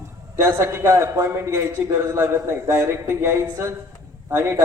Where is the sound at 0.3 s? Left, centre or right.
Right.